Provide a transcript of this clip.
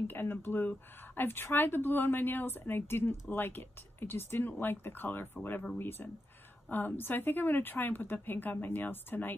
And the blue. I've tried the blue on my nails and I didn't like it. I just didn't like the color for whatever reason. So I think I'm going to try and put the pink on my nails tonight.